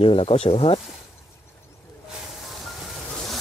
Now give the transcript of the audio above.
Như là có sữa hết.